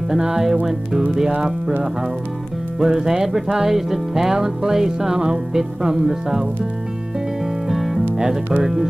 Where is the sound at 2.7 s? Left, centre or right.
Centre.